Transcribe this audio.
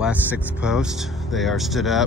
Last 6 posts, they are stood up.